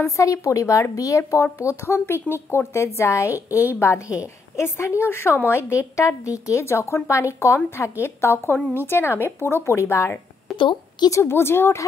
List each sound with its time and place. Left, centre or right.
0.2 s speech: left
2.3 s speech: centre
2.7 s a woman's voice: left
10.5 s a sound: centre
11.1 s a woman's voice: left